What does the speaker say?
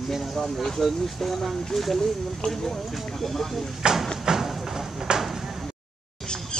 មានអារម្មណ៍នេះឃើញមីស្ទ័រមកអង្គុយតែលេងមិនធំ។